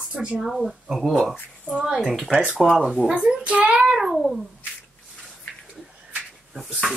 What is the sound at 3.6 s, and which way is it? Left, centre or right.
Speech, centre.